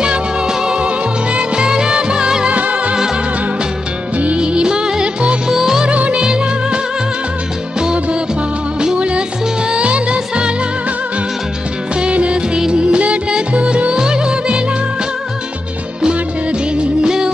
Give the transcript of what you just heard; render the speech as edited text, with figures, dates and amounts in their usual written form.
ඇතල බලා වී මල් පොකුරු නෙලා ඔබ පාමුල සුවඳ සලා සැනසෙන්නට තුරුළු වෙලා මට දෙන්න.